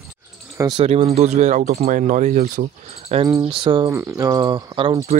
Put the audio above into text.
Sir, even those were out of my knowledge also. And so around 12.